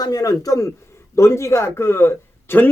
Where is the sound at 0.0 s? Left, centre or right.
Left.